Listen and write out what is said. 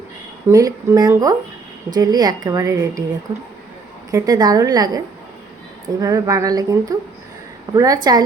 Milk mango jelly একেবারে ready. দেখুন, খেতে দারুণ লাগে। এইভাবে বানালে কিন্তু আপনারা চাইলে।